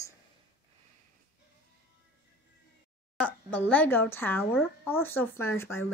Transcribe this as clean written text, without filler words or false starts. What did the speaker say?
The Lego Tower, also furnished by